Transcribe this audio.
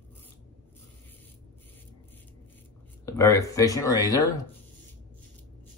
A very efficient razor.